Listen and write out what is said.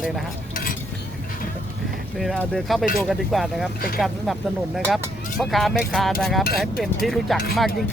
เลยนะฮะ นี่นะเดินเข้าไปดูกันดีกว่านะครับ เป็นการสนับสนุนนะครับพ่อค้าแม่ค้านะครับให้เป็นที่รู้จักมากยิ่ง